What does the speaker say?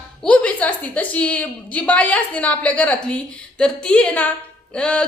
उभीच असती. तशी जी बाई असते ना आपल्या घरातली, तर ती आहे ना.